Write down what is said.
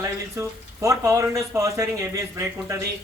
Wheels, four power windows, power steering, ABS brake ఉంటుంది.